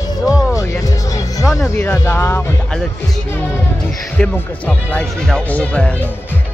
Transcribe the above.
So, jetzt ist die Sonne wieder da und alles ist gut. Die Stimmung ist auch gleich wieder oben.